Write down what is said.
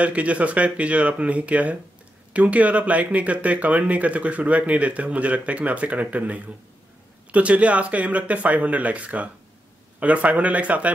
कीजिए, सब्सक्राइब कीजिए अगर आपने नहीं किया है, क्योंकि अगर आप लाइक नहीं करते, कमेंट नहीं करते, कोई फीडबैक नहीं देते हो, मुझे लगता है कि मैं आपसे कनेक्टेड नहीं हूँ। तो चलिए आज का एम रखते हैं 500 लाइक्स का। अगर 500 लाइक्स आता है।